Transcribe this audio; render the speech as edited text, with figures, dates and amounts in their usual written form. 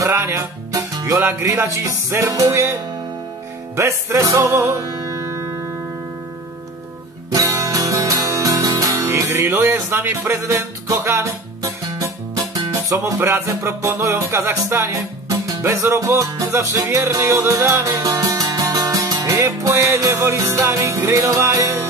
Prania. Jola grilla ci serwuje bezstresowo. I grilluje z nami prezydent kochany, co mu pracę proponują w Kazachstanie. Bezrobotny, zawsze wierny i oddany. Nie pojedzie, woli z nami grillowanie.